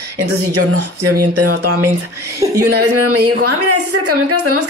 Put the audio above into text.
Entonces yo no, yo bien toda mensa. Y una vez mi hermano me dijo, ah, mira, ese es el camión que nos tenemos.